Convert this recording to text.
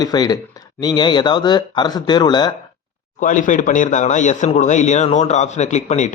Qualified, நீங்கள் ஏதாவது அரசு தேர்வில் குவாலிஃபைடு பண்ணியிருந்தாங்கன்னா எஸ்ன்னு கொடுங்க. இல்லைன்னா நோன்ற ஆப்ஷனை கிளிக் பண்ணிவிட்டு.